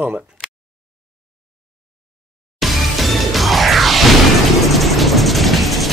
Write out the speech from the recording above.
Moment.